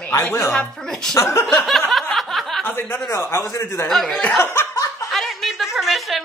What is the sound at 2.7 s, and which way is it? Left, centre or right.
Speech, left.